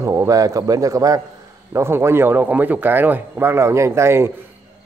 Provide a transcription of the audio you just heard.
Hổ về cập bến cho các bác. Nó không có nhiều đâu, có mấy chục cái thôi. Các bác nào nhanh tay.